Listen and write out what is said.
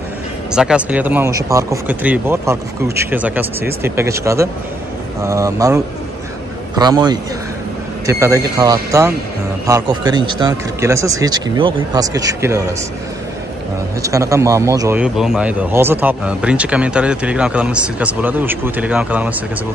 Заказ qilyapman, o'sha парковка 3 bor, парковка 3 ga заказ qilsangiz, tepaga chiqadi. Mana прямой tepadagi qavatdan, парковка ning ichidan kirib kelasiz, hech kim yo'q, и pastga tushib kelaverasiz. Hech qanaqa muammo joyi bo'lmaydi. Hozir birinchi kommentariyada Telegram kanalimiz ссылка si bo'ladi. Ushbu Telegram kanalimiz ссылка siga.